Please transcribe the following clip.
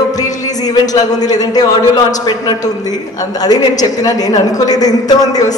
Pre release event లాగా ఉంది, లేదంటే ఆడియో లాంచ్ పెట్టినట్టు ఉంది. అదే నేను చెప్పినా, నేను అనుకోలేదు ఇంతమంది.